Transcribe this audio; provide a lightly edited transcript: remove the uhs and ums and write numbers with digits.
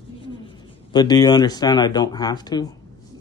But do you understand I don't have to?